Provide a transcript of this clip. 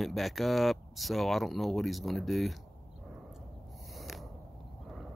Went back up, so I don't know what he's going to do.